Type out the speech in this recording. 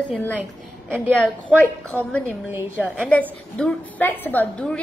In length, and they are quite common in Malaysia. And that's facts about durian.